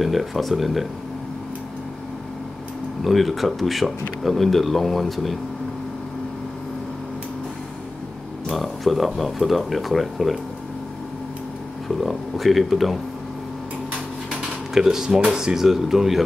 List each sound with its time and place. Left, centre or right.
0.0 s speech: centre
3.0 s speech: centre
8.5 s speech: centre
12.0 s speech: centre
14.7 s speech: centre